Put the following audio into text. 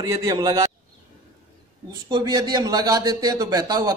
यदि हम लगा उसको भी यदि हम लगा देते हैं तो बहता हुआ।